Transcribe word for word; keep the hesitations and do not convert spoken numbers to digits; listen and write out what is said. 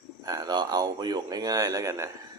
อ่าเราเอาประโยคง่ายๆแล้วกันนะ